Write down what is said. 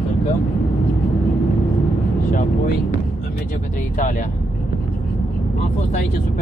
Încărcăm și apoi mergem către Italia. Am fost aici în